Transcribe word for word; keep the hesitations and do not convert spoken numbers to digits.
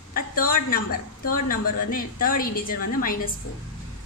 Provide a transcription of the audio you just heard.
இப்போ third number third number வந்து third integer வந்து மைனஸ் ஃபோர்.